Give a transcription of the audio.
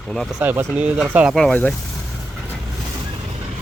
म्हणून आता साहेबांनी जरा सळा पळवायचा आहे.